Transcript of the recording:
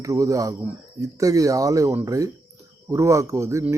ஆகும். இத்தகைய ஆலை ஒன்றை உருவாக்குவது.